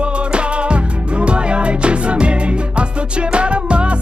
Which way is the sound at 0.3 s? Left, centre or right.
Right.